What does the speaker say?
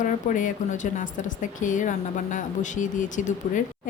করার পরে এখন হচ্ছে নাস্তা টাস্তা খেয়ে রান্নাবান্না বসিয়ে দিয়েছি দুপুরের।